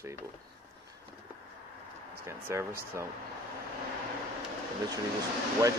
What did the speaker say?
But it's getting serviced, so I literally just wedge.